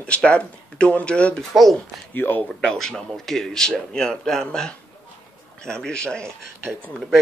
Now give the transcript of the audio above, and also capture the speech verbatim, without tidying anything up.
Stop doing drugs before you overdose and almost kill yourself. You know what I'm talking about? I'm just saying. Take from the best.